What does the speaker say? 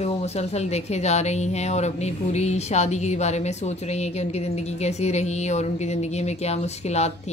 वो मुसलसल देखे जा रही हैं और अपनी पूरी शादी के बारे में सोच रही हैं कि उनकी ज़िंदगी कैसी रही और उनकी ज़िंदगी में क्या मुश्किलात थी।